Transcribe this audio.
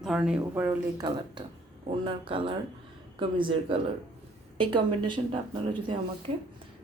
ধরেন ওভারঅল এই কালারটা, ওড়নার কালার, কামিজের কালার, এই কম্বিনেশনটা আপনারা যদি আমাকে